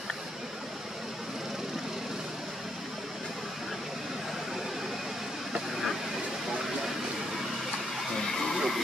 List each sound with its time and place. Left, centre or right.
8.1 s vehicle: centre